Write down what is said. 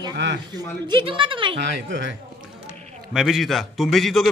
हाँ। जीतूंगा तो मैं। हाँ, ये तो है। मैं भी जीता, तुम भी जीतोगे।